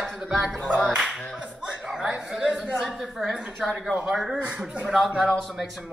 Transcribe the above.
To the back of the line. Right? So there's incentive for him to try to go harder, but that also makes him